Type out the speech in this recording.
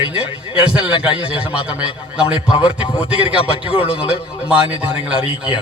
കഴിഞ്ഞ് ഇലക്ഷനെല്ലാം കഴിഞ്ഞ ശേഷം മാത്രമേ നമ്മൾ ഈ പ്രവൃത്തി പൂർത്തീകരിക്കാൻ പറ്റുകയുള്ളൂ എന്നുള്ളത് മാന്യ ജനങ്ങളെ അറിയിക്കുകയാണ്.